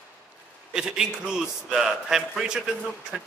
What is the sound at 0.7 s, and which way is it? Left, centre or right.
A man's voice, centre.